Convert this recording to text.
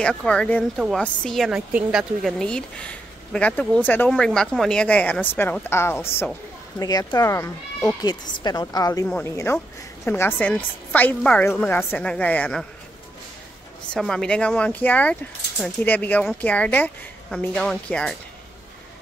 According to what I see and I think that we gonna need. We got to go, so I don't bring back money I Guyana spend out all. So I get okay to spend out all the money, you know. So I'm gonna send 5 barrel, I'm gonna send a Guyana. So mommy they got one card, Auntie Debbie got one card there, and me got one card.